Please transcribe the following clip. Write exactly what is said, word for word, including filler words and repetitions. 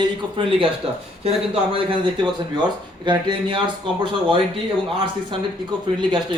Eco friendly গ্যাসটা, সেটা কিন্তু আপনারা এখানে দেখতে পাচ্ছেন ভিউয়ার্স। এখানে ten years compressor warranty এবং আর six hundred eco friendly গ্যাসটা।